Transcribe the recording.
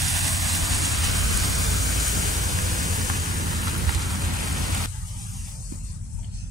(no speech)